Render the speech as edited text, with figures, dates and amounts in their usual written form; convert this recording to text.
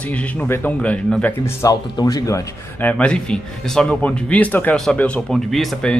A gente não vê tão grande, não vê aquele salto tão gigante, né? Mas enfim, esse é só meu ponto de vista, eu quero saber o seu ponto de vista.